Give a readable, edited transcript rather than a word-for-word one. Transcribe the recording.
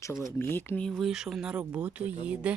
Чоловік мій вийшов на роботу, їде.